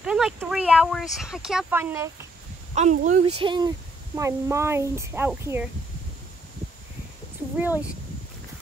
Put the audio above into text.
Been like 3 hours. I can't find Nick. I'm losing my mind out here. It's really.